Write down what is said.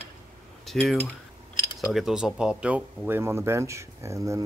Two. So I'll get those all popped out, we'll lay them on the bench, and then